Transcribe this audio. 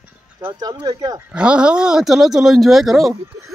चालू है क्या? हाँ हाँ, चलो चलो एंजॉय करो।